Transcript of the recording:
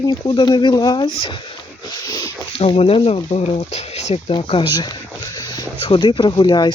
Нікуди не вилазь. А у мене наоборот, завжди каже: сходи прогуляйся.